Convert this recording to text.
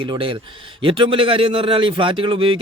ഏറ്റവും വലിയ കാര്യം എന്ന് പറഞ്ഞാൽ ഈ ഫ്ലാറ്റുകൾ ഉപയോഗിക്കുന്ന.